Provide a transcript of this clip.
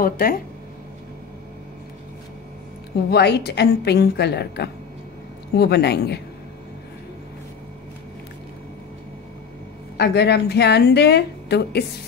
होता है white and pink colour का, वो बनाएंगे। अगर आप ध्यान दें तो इस